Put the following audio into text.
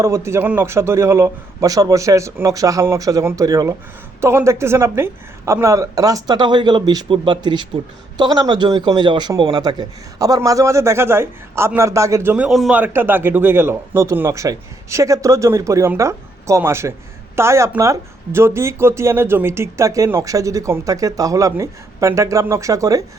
পরবর্তী যখন নকশা তৈরি হলো বা সর্বশেষ নকশা হাল নকশা যখন তৈরি হলো, তখন দেখতেছেন আপনি আপনার রাস্তাটা হয়ে গেল 20 ফুট বা 30 ফুট, তখন আপনার জমি কমে যাওয়ার সম্ভাবনা থাকে। আবার মাঝে মাঝে দেখা যায় আপনার দাগের জমি অন্য আরেকটা দাগে ঢুকে গেল নতুন নকশায়, সেক্ষেত্রেও জমির পরিমাণটা কম আসে। তাই আপনার যদি খতিয়ানে জমি ঠিক থাকে, নকশায় যদি কম থাকে, তাহলে আপনি পেন্টাগ্রাফ নকশা করে।